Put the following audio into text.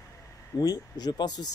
Oui, je pense aussi.